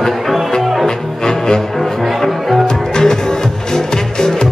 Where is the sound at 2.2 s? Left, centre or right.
Centre.